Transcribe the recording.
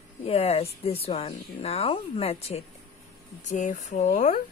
Yes, this one. Now match it. J for.